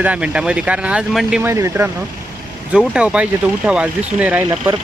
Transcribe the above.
10 मिनिटामध्ये, कारण आज मंडीमध्ये मित्रांनो जो उठाव पाहिजे तो उठाव आज दिसून नाही राहिला. परत.